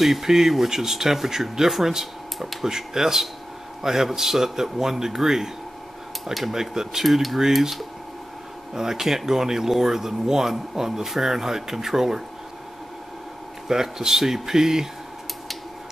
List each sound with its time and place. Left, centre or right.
0.0 s speech: centre
6.5 s speech: centre
7.1 s speech: centre
8.7 s speech: centre
13.7 s speech: centre